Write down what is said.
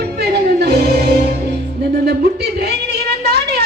ಬೇಡ ನನ್ನನ್ನು ಮುಟ್ಟಿದ್ರೆ ನಿನಗೆ ನನ್ನ.